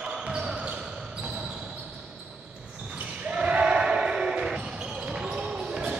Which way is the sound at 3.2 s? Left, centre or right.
Right.